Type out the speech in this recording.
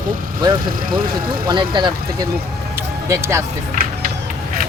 খুব ভৈরব সেতু অনেক জায়গার থেকে লোক দেখতে আসতেছে।